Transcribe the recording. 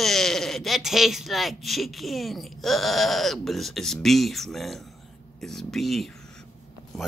That tastes like chicken. But it's beef, man. It's beef.